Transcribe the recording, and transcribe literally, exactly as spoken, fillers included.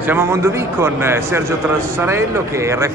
Siamo a Mondovì con Sergio Trossarello, che è il